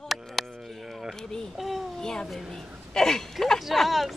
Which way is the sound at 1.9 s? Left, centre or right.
Centre.